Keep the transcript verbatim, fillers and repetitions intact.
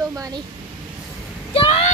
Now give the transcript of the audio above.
Money.